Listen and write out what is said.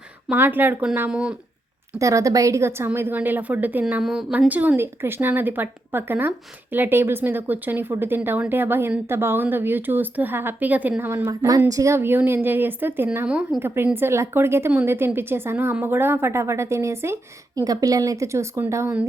మాట్లాడుకున్నాము. తర్వాత బయటికి వచ్చాము. ఇదిగోండి ఇలా ఫుడ్ తిన్నాము. మంచిగా ఉంది. కృష్ణానది పక్కన ఇలా టేబుల్స్ మీద కూర్చొని ఫుడ్ తింటా ఉంటే అబ్బా ఎంత బాగుందో వ్యూ చూస్తూ హ్యాపీగా తిన్నామన్నమాట. మంచిగా వ్యూని ఎంజాయ్ చేస్తూ తిన్నాము. ఇంకా ప్రిన్స్ లక్కోడికి అయితే ముందే తినిపించేసాను. అమ్మ కూడా ఫటాఫటా తినేసి ఇంకా పిల్లల్ని అయితే చూసుకుంటా ఉంది.